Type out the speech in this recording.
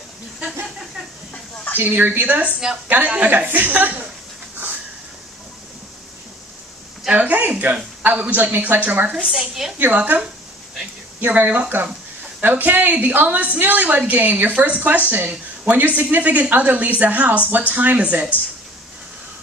Do you need me to repeat those? Nope. Got it? Okay. Okay. Good. Would you like me to collect your markers? Thank you. You're welcome. Thank you. You're very welcome. Okay, the almost newlywed game. Your first question. When your significant other leaves the house, what time is it?